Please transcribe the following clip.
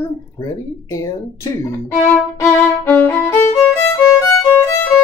Ready? And two.